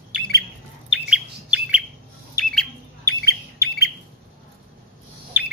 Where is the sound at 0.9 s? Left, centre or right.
Centre.